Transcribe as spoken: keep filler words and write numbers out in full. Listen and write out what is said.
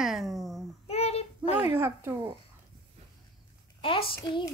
You ready? No, you have to. S E.